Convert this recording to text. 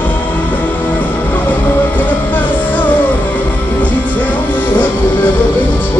Waking up my soul, you tell me have never been.